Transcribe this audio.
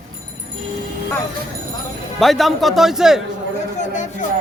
ভাই দাম কত হয়েছে?